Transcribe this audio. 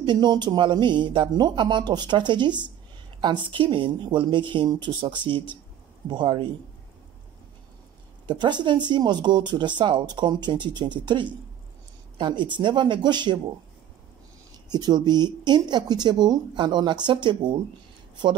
Be known to Malami that no amount of strategies and scheming will make him to succeed Buhari. The presidency must go to the south come 2023, and it's never negotiable. It will be inequitable and unacceptable for the